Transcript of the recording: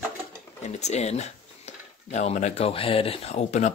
And it's in. Now I'm going to go ahead and open up